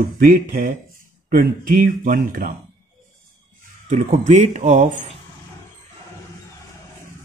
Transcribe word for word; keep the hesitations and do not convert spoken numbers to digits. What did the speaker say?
Wait है twenty one gram. तो लिखो वेट ऑफ।